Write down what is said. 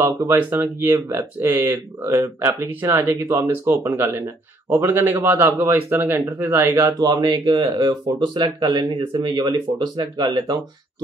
आपके पास इस तरह की ये एप्लीकेशन आ जाएगी, तो आपने इसको ओपन कर लेना है। ओपन करने के बाद आपके पास इस तरह का इंटरफेस आएगा, तो आपने एक फ़ोटो सेलेक्ट कर लेनी है। जैसे मैं ये वाली फ़ोटो सेलेक्ट कर लेता हूँ।